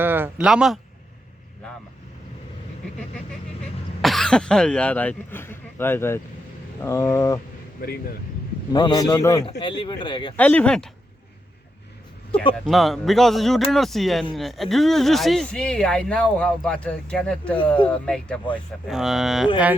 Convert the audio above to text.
Llama? Llama. Yeah, right. Marina. No. Elephant رہ گیا۔ Elephant. Cannot. No, because you did not see and do you I see? See, I know how, but cannot make the voice of And.